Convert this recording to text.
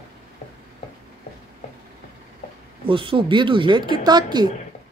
Vou subir do jeito que tá aqui.